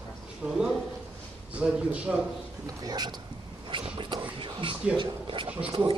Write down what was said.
Что она за один шаг из тех шажков,